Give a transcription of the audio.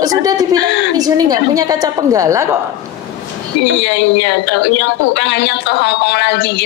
Sudah dibilang Miss Yuni nggak punya kaca penggala kok. Iya, tapi aku pengennya ke Hong Kong lagi.